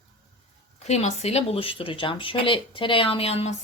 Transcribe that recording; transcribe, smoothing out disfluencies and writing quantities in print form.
Kıymasıyla buluşturacağım. Şöyle tereyağım yanması.